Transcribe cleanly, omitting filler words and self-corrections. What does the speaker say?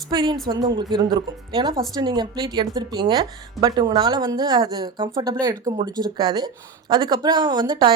Experience வந்து உங்களுக்கு இருந்திருக்கும். ஏன்னா ஃபஸ்ட்டு நீங்கள் ப்ளீட் எடுத்திருப்பீங்க, பட் உங்களால் வந்து அது கம்ஃபர்டபுளாக எடுக்க முடிஞ்சிருக்காது. அதுக்கப்புறம் வந்து.